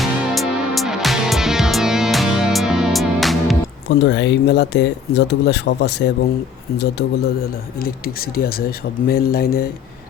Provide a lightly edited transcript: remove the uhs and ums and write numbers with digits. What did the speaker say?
বন্ধুরা, এই মেলাতে যতগুলো শপ আছে এবং যতগুলো ইলেকট্রিসিটি আছে সব মেন লাইনে।